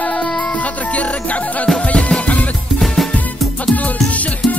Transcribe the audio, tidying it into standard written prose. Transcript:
خاطرك يا الرقع بقادر وخيك محمد وقدور الشلح.